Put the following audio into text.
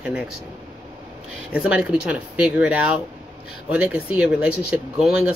Connection. And somebody could be trying to figure it out, or they could see a relationship going a